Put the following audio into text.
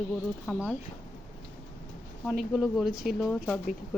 গরুর খামার, অনেকগুলো গরু ছিল, সব বিক্রি করে।